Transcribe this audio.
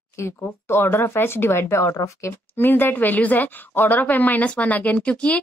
के को, तो order of H divide by order of K mean that values है order of m minus one again, क्योंकि।